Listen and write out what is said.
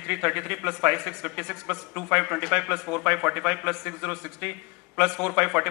3 33 plus 5 6 56 plus 2 5 25 plus 4 5 45 plus 6 0 60 plus 4 5 45.